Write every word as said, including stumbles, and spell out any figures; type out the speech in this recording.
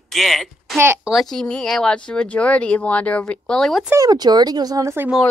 Get. Hey, lucky me, I watched the majority of Wander Over. Well, I would say a majority, it was honestly more.